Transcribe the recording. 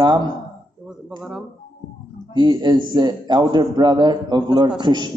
He is the elder brother of Lord Krishna.